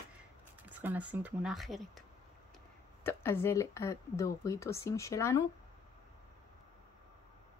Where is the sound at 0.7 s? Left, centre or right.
Centre.